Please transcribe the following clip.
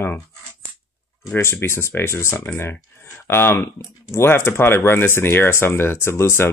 There should be some spacers or something in there. We'll have to probably run this in the air or something to loosen up.